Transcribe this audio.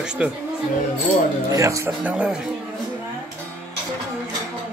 Күшті. Жақсылап.